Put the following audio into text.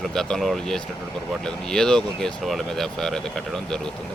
గతంలో వాళ్ళు చేసినటువంటి పొరపాట్లు ఏదో ఒక కేసులో వాళ్ళ మీద ఎఫ్ఐఆర్ అయితే కట్టడం జరుగుతుంది.